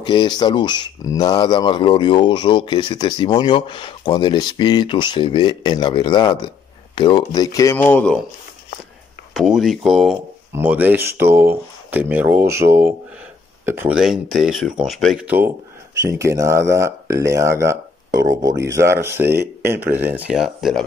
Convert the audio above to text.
Que esta luz, nada más glorioso que ese testimonio cuando el espíritu se ve en la verdad. Pero ¿de qué modo? Púdico, modesto, temeroso, prudente, circunspecto, sin que nada le haga ruborizarse en presencia de la